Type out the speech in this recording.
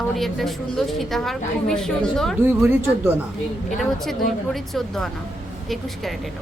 একটা সুন্দর সীতাহার, খুবই সুন্দর। 2 ভরি 14 আনা। এটা হচ্ছে 2 ভরি 14 আনা, 21 ক্যারেট এটা।